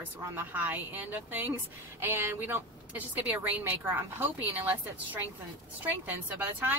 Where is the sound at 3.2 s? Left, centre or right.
Right.